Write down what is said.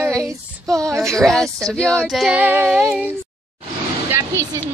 For the rest of your days. That piece is.